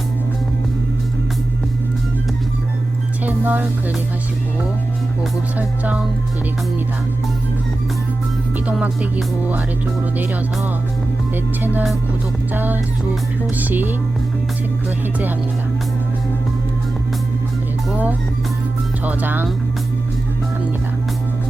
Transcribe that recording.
채널 클릭하시고 고급 설정 클릭합니다. 이동막대기로 아래쪽으로 내려서 내 채널 구독자 수 표시 체크 해제합니다. 그리고 저장합니다.